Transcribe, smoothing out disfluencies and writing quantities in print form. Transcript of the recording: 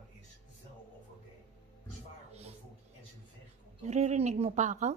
Is vel over been, zwaar ondervoed en ze vecht om te Naririnig mo pa ako?